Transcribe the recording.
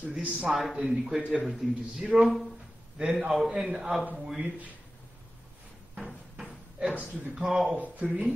To this side and equate everything to 0. Then I'll end up with x to the power of 3.